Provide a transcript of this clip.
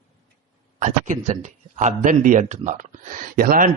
అతికించండి, అద్దండి అంటున్నారు. ఎలాంటి